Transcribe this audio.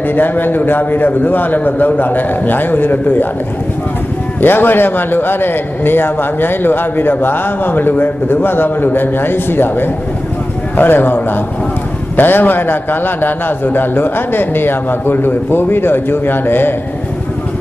ဒီတိုင်းပဲလှူထားပြီးတော့ဘယ်သူမှလည်းမသုံးတာလည်းအများကြီးဆိုတော့တွေ့ရတယ်။ရက်ွက်ထဲမှာလိုအပ်တဲ့နေရာမှာအများကြီးလိုအပ်ပြီးတော့ဘာမှမလှူပဲဘယ်သူမှသာမလှူလည်းအများကြီးရှိတာပဲ။ဟုတ်တယ်မဟုတ်လား။ဒါကြောင့်မို့အဲ့ဒါကာလဒါနဆိုတာလိုအပ်တဲ့နေရာမှာကိုလှူပို့ပြီးတော့အကျိုးများတယ်။